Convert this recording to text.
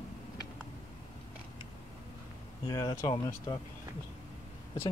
Yeah, that's all messed up. It's in